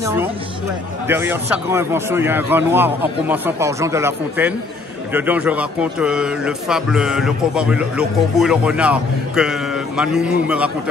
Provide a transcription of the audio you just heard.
Envie, ouais. Derrière chaque grande invention, il y a un grand noir, en commençant par Jean de La Fontaine. Dedans, je raconte le fable, le corbeau et le renard, que ma nounou me racontait.